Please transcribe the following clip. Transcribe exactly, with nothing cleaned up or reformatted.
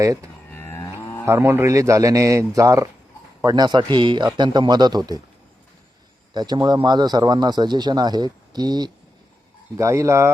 आहेत. Hormone release झाल्याने जार पडण्यासाठी अत्यंत मदत होते. त्याच्यामुळं माझं सर्वांना सजेशन आहे की गाईला.